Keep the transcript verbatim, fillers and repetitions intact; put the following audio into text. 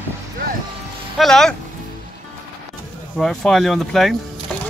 Hello. Right, finally on the plane.